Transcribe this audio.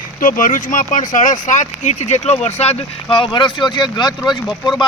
તો ભરૂચમાં પણ 7.5 ઇંચ જેટલો વરસાદ વરસ્યો છે. ગત રોજ બપોર બાદ.